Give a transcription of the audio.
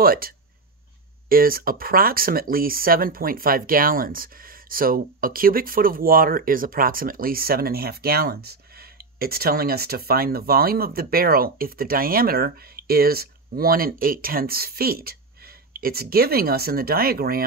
Foot is approximately 7.5 gallons. So a cubic foot of water is approximately 7.5 gallons. It's telling us to find the volume of the barrel if the diameter is 1 8/10 feet. It's giving us in the diagram